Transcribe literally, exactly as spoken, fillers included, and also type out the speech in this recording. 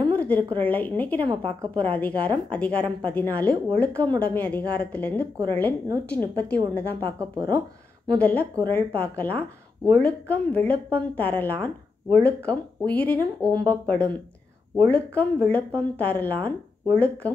ஒரு திருக்குறளில் இன்றைக்கி நம்ம பார்க்க போகிற அதிகாரம் அதிகாரம் பதினாலு ஒழுக்கமுடைமை அதிகாரத்திலேருந்து குறள் எண் நூற்றி முப்பத்தி ஒன்று தான் பார்க்க போகிறோம். முதல்ல குறள் பார்க்கலாம். ஒழுக்கம் விழுப்பம் தரலான் ஒழுக்கம் உயிரினும் ஓம்பப்படும். ஒழுக்கம் விழுப்பம் தரலான் ஒழுக்கம்.